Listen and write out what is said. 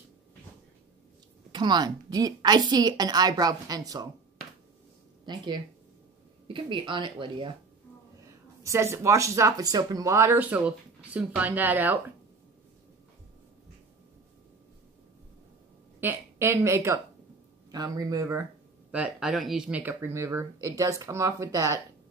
Come on. I see an eyebrow pencil. Thank you. You can be on it, Lydia. It says it washes off with soap and water, so we'll soon find that out. And makeup remover. But I don't use makeup remover. It does come off with that.